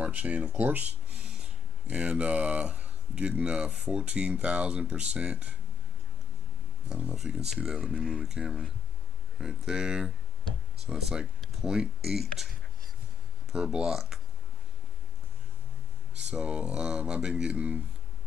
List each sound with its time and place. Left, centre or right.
0.0 s speech: right
7.2 s speech: centre
11.1 s speech: centre
13.5 s speech: centre
16.2 s speech: centre